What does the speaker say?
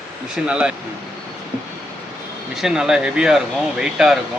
Machine நல்லா ஹெவியாக இருக்கும், வெயிட்டாக இருக்கும்.